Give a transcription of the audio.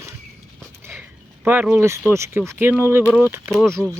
Пару листочків вкинули в рот, прожували.